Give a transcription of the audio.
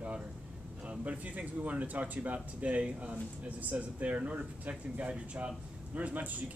Daughter. But a few things we wanted to talk to you about today, as it says up there, in order to protect and guide your child, learn as much as you can.